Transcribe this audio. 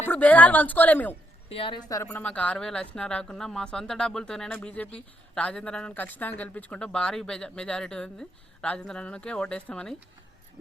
ఇప్పుడు భేదాలు పంచుకోలే మేము. టీఆర్ఎస్ తరపున మాకు 6,000 వచ్చినా రాకున్నా మా సొంత డబ్బులతోనైనా బీజేపీ రాజేంద్ర అన్నను ఖచ్చితంగా గెలిపించుకుంటూ భారీ మెజారిటీ ఉంది. రాజేంద్ర అన్నకే ఓటేస్తామని.